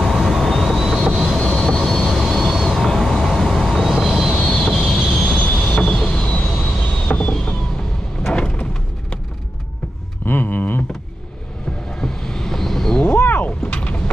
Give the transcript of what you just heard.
Угу. Вау!